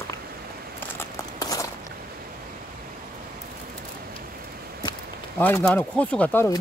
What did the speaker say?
아니, 나는 코스가 따로.